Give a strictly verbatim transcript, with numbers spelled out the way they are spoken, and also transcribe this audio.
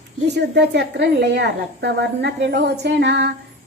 విశుద్ధ చక్ర నిలయ రక్తవర్ణ త్రిలోచన.